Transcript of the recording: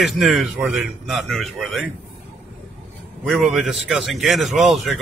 Newsworthy, not newsworthy. We will be discussing Candice Wells. You're